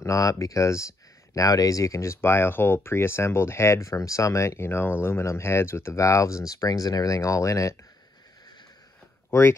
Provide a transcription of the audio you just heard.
Not because nowadays you can just buy a whole pre-assembled head from Summit, you know, aluminum heads with the valves and springs and everything all in it. Or you